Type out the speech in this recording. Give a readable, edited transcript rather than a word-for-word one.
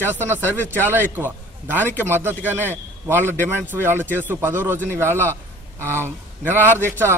చేస్తున్న సర్వీస్ చాలా ఎక్కువ. దానికి మద్దతుగానే వాళ్ళ డిమాండ్స్ వాళ్ళు చేస్తూ 10వ రోజుని వేళ నిరాహార దీక్ష.